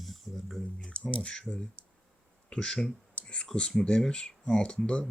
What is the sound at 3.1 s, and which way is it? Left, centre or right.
Clicking, left.